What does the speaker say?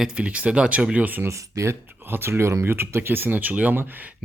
Netflix'te de açabiliyorsunuz diye hatırlıyorum. YouTube'da kesin açılıyor ama.